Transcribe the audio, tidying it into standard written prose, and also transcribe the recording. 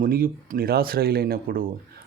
మునిగి నిరాశ్రయులైనప్పుడు.